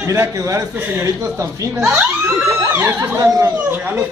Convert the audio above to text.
Mira que dar estas señoritas tan finas. Y estos tan regalos.